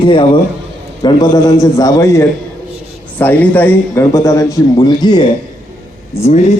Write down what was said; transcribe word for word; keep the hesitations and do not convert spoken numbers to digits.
इथे यावं. गणपतदादांचे जावई आहेत. सायलीताई गणपतदादांची मुलगी आहे. जुईली.